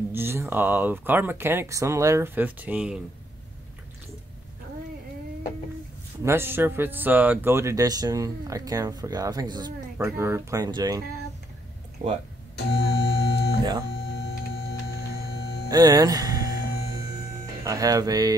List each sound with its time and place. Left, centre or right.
0.1 s speech: centre
6.2 s speech: centre
12.5 s music: left
15.7 s speech: centre
17.6 s speech: centre